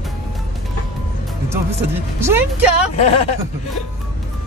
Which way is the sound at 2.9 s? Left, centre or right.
Centre.